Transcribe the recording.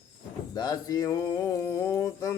દાસી હું.